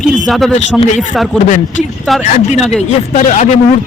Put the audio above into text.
পীরজাদাদের সঙ্গে ইফতার করবেন। ঠিক তার একদিন আগে, ইফতারের আগে মুহূর্তে।